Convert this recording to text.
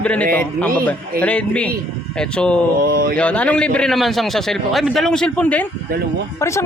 Libre nito? Redmi Ang babae. Redmi. Eh, so, Oh, yun. Anong libre naman sa cellphone? Ay, may dalawang cellphone din. Dalawa. Pare.